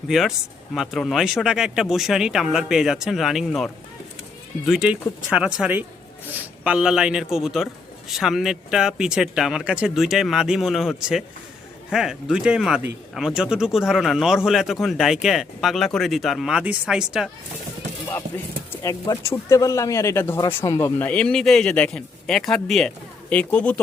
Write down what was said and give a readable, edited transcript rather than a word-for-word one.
Viewers, মাত্র 900 টাকা একটা বসিয়ানি টামলার পেয়ে যাচ্ছেন, রানিং নর। দুইটাই খুব ছাড়াছাড়ি পাল্লা লাইনের কবুতর, সামনেরটা পিছেরটা আমার কাছে দুইটাই মাদি মনে হচ্ছে। হ্যাঁ, দুইটাই মাদি আমার যতটুকু ধারণা। নর হলে এতক্ষণ ডাইকে পাগলা করে দিত। আর মাদির সাইজটা বাপরে, একবার ছুটতে পারলে আমি আর এটা ধরা সম্ভব না। এমনিতে এই যে দেখেন, এক হাত দিয়ে এই কবুতর।